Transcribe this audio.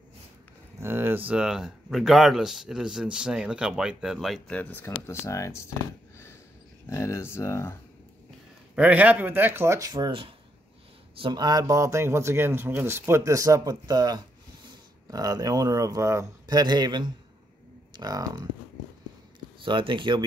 That is, regardless, it is insane. Look how white that light that is coming up the sides too. That is very happy with that clutch for some oddball things. Once again, we're going to split this up with the owner of Pethaven. So I think he'll be